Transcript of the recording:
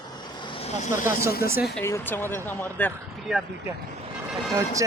রাস্তার কাজ চলতেছে। এই হচ্ছে আমাদের প্লেয়ার দুইটা, একটা হচ্ছে।